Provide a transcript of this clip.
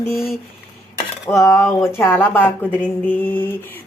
Wow, చాలా బాగా కుదిరింది.